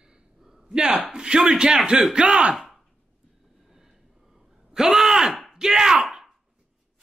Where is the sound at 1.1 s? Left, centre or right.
Centre.